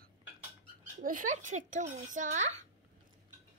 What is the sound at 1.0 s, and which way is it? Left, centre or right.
A child's voice, right.